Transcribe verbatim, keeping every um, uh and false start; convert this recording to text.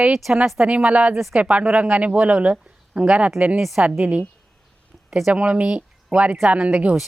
इच्छा नसताना मला जसं काय पांडुरंगाने बोलवलं आणि घरातल्यांनी साथ दिली, त्याच्यामुळं मी वारीचा आनंद घेऊ शकते.